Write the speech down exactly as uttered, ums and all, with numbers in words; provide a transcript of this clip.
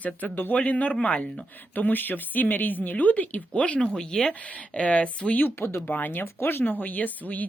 Це доволі нормально, тому що всі ми різні люди, і в кожного є е, свої вподобання, в кожного є свої.